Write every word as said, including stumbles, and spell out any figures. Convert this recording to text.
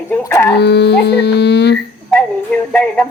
อยู่ค่ะ อืม ได้อยู่ได้น้ำ